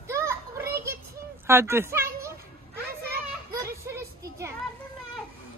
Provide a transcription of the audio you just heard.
Dur, buraya geçeyim. Hadi. Aşağı ineyim. Görüşürüz diyeceğim.